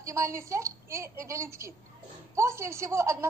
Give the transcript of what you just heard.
Оптимальный сет и Гелинфит. После всего одного.